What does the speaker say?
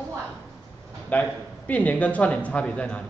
来，并联跟串联差别在哪里？